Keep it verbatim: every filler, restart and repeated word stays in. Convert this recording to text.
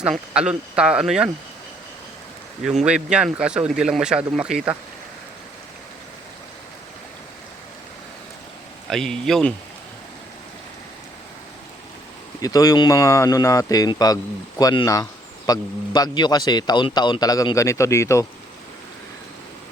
Ng alon ta, ano yan? Yung wave niyan, kaso hindi lang masyadong makita. Ayun. Ito yung mga ano natin pag kwan na, pag bagyo kasi taon-taon talagang ganito dito.